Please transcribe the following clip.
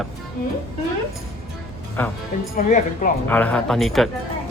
อ้าว มันไม่อยากเป็นกล่อง เอาละฮะตอนนี้เกิด